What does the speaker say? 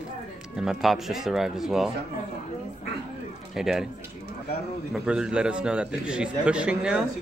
And my pops just arrived as well. Hey, Daddy. My brother let us know that she's pushing now.